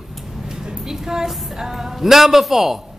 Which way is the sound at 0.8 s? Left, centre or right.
Centre.